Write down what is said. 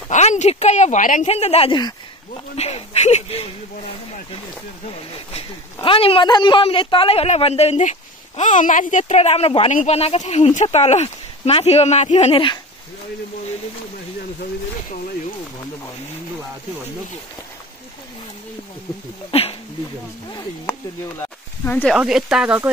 अनि ठिक्क यो भर्याङ थियो नि त दाजु। अनि म त मम्मीले तलै होला भन्दै हुन्थ्यो, अँ माथि त्यत्रो राम्रो भर्याङ बनाएको छ, हुन्छ तल, माथि हो माथि भनेर। अहिले मम्मीले पनि माथि जानु सकिँदैन, तलै हो भन्नु भएको थियो भन्न पो। अनि चाहिँ अघि यता गएको।